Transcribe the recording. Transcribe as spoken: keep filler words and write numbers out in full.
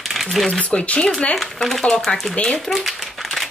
Os meus biscoitinhos, né? Então, vou colocar aqui dentro.